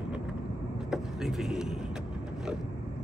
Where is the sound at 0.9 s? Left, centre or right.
Centre.